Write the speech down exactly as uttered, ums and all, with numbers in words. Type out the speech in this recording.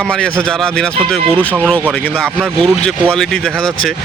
খামারি আছে যারা দিনাজপুর থেকে গরু সংগ্রহ করে, কিন্তু আপনার গরুর যে কোয়ালিটি দেখা যাচ্ছে।